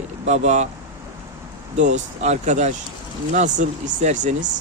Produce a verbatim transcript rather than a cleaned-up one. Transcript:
Baba, dost, arkadaş, nasıl isterseniz.